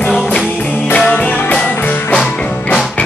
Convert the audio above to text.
Help me all that much.